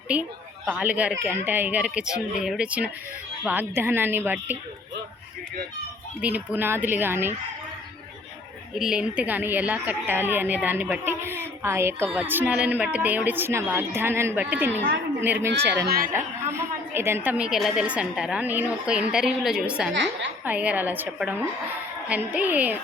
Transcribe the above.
పాలుగారికి అంటే అయ్యగారికి ఇచ్చిన దేవుడిచ్చిన వాగ్దానాన్ని బట్టి దీని పునాదులు కానీ ఈ లెంత్ కానీ ఎలా కట్టాలి అనే దాన్ని బట్టి, ఆ యొక్క వచనాలను బట్టి, దేవుడిచ్చిన వాగ్దానాన్ని బట్టి దీన్ని నిర్మించారనమాట. ఇదంతా మీకు ఎలా తెలుసు అంటారా? నేను ఒక ఇంటర్వ్యూలో చూశాను అయ్యగారు అలా చెప్పడము. అంటే.